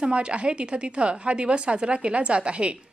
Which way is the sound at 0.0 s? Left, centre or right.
Right.